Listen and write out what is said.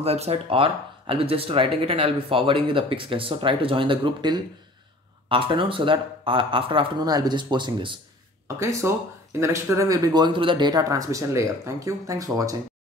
Website, or I'll be just writing it and I'll be forwarding you the pics, guys. So try to join the group till afternoon, so that after afternoon I'll be just posting this. Okay, so in the next tutorial we'll be going through the data transmission layer. Thank you. Thanks for watching.